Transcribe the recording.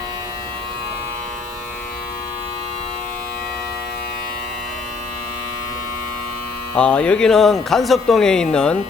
여기는 간석동에 있는